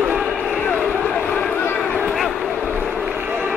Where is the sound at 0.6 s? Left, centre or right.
Left.